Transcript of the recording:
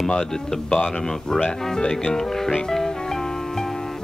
Mud at the bottom of Rathbeggan Creek.